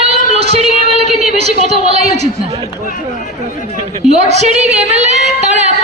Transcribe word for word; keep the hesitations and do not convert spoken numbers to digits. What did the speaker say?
Load shedding MLA কে নিয়ে বেশি কথা বলাই উচিত না। Load shedding MLA তার।